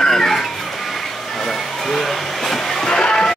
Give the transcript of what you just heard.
Này.